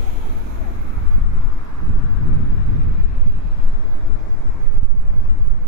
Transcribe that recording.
(no speech)